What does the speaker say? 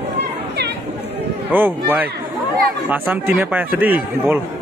অ' ভাই, আছাম টিমে পাই আছে দেই বল।